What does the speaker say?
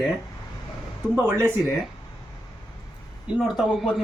ತುಂಬ ಒಳ್ಳೆ ಸೀರೆ. ಇಲ್ಲಿ ನೋಡ್ತಾ ಹೋಗ್ಬೋದು.